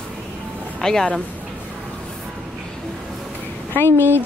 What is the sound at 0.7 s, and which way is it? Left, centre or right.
Speech, centre.